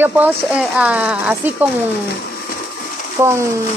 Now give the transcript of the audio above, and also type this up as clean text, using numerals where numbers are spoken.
Yo puedo, así con